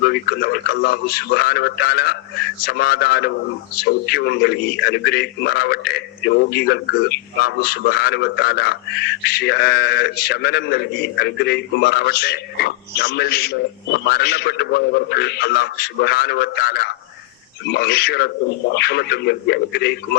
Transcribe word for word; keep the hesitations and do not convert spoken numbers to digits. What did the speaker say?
അനുഭവിക്കുന്നവർക്ക് അള്ളാഹു സുബ്ഹാനഹു വതആല സമാധാനവും സൗഖ്യവും നൽകി അനുഗ്രഹിക്കുമാറാവട്ടെ. രോഗികൾക്ക് അള്ളാഹു സുബ്ഹാനഹു വതആല ശമനം നൽകി അനുഗ്രഹിക്കുമാറാവട്ടെ. നമ്മിൽ നിന്ന് മരണപ്പെട്ടു പോയവർക്ക് അള്ളാഹു സുബ്ഹാനഹു വതആല മഗ്ഫിറത്തും റഹ്മത്തും നൽകി അനുഗ്രഹിക്കുമാ.